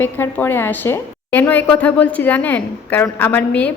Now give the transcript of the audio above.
অপেক্ষার পরে আসে। কেন এই কথা বলছি জানেন? কারণ আমার মেয়ে।